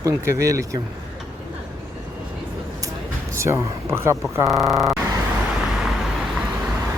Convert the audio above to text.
Зупинка великів. Все, пока-пока.